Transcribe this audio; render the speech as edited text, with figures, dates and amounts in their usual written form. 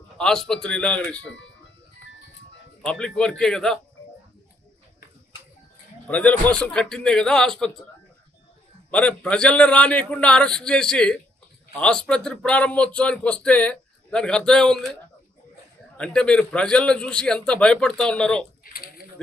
ఆసుపత్రి inauguration public వర్కే కదా, ప్రజల కోసం కట్టిందే కదా ఆసుపత్రి. మరి ప్రజల్ని రానియకుండా అరెస్ట్ చేసి ఆసుపత్రి ప్రారంభోత్సవానికి వస్తే దానికి అర్థం ఏముంది? అంటే మీరు ప్రజలను చూసి ఎంత భయపడతా ఉన్నారో.